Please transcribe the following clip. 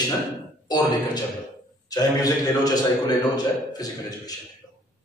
और लेकर चल लो, चाहे म्यूजिक ले लो, चाहे साइको ले लो, चाहे फिजिकल एजुकेशन ले लो।